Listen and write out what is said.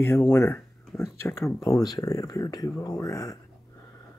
We have a winner. Let's check our bonus area up here too while we're at it.